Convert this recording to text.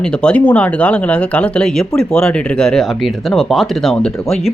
இந்த 13 ஆண்டு காலங்களாக களத்துல எப்படி போராடிட்டு இருக்காரு அப்படின்றத நம்ம பார்த்துட்டு தான் வந்துட்டு இருக்கோம்.